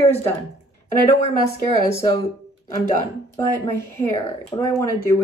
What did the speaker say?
Hair's done. And I don't wear mascara, so I'm done. But my hair, what do I want to do?